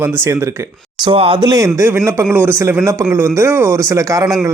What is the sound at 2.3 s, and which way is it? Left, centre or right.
A man's voice, right.